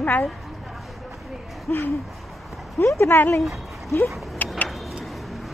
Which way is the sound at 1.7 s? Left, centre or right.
Left.